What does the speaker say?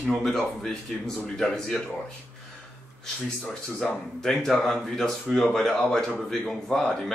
Nur mit auf den Weg geben, solidarisiert euch. Schließt euch zusammen. Denkt daran, wie das früher bei der Arbeiterbewegung war. Die